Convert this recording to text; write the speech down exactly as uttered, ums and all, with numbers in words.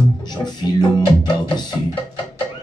J'enfile mon par-dessus.